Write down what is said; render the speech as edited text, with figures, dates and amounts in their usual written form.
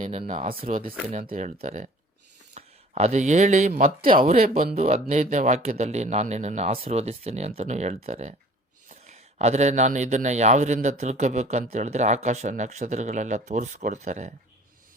ನಿನ್ನನ್ನು ಆಶೀರ್ವದಿಸ್ತೀನಿ ಅಂತ ಹೇಳ್ತಾರೆ. ಅದು ಹೇಳಿ ಮತ್ತೆ ಅವರೇ ಬಂದು 15ನೇ ವಾಕ್ಯದಲ್ಲಿ ನಾನು ನಿನ್ನನ್ನು ಆಶೀರ್ವದಿಸ್ತೀನಿ ಅಂತಲೂ ಹೇಳ್ತಾರೆ. ಆದರೆ ನಾನು ಇದನ್ನು ಯಾವುದರಿಂದ ತಿಳ್ಕೋಬೇಕಂತ ಹೇಳಿದ್ರೆ, ಆಕಾಶ ನಕ್ಷತ್ರಗಳೆಲ್ಲ ತೋರಿಸ್ಕೊಡ್ತಾರೆ.